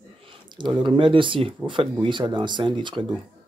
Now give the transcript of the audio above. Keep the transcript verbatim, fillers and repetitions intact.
Donc le remède ici, vous faites bouillir ça dans cinq litres d'eau.